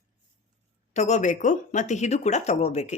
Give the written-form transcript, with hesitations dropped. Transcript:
ತಗೋಬೇಕು ಮತ್ತು ಇದು ಕೂಡ ತಗೋಬೇಕು.